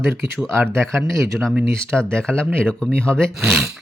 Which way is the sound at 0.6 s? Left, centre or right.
Right.